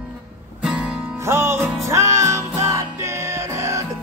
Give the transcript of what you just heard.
All the times I didn't.